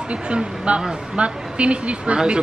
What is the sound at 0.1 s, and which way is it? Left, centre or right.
A man's voice, right.